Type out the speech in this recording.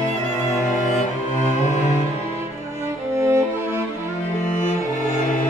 (no speech)